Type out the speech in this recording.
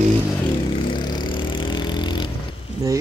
Đấy.